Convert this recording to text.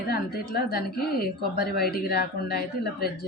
అంతే ఇట్లా దానికి కొబ్బరి బయటికి రాకుండా అయితే ఇలా ప్రెస్.